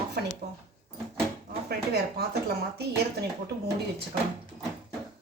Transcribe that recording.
Of பண்ணிப்போம். Of பண்ணிவிட்டு வேறு பாத்திரத்தில் மாற்றி ஈரத்துணி போட்டு மூடி வச்சுக்கலாம்.